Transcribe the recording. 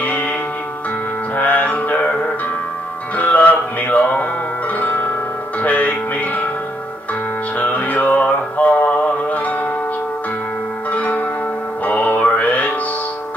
Tender, love me long, take me to your heart, for it's